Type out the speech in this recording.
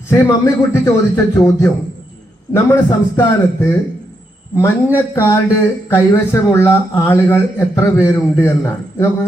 ശ്രീ മമ്മിക്കുട്ടി ചോദിച്ച ചോദ്യം, നമ്മുടെ സംസ്ഥാനത്ത് മഞ്ഞ കാർഡ് കൈവശമുള്ള ആളുകൾ എത്ര പേരുണ്ട് എന്നാണ്. ഇതൊക്കെ.